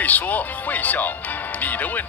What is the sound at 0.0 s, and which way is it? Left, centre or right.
Speech, left.